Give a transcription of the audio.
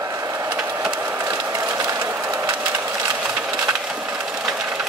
(no speech)